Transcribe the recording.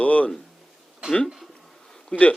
응? 근데.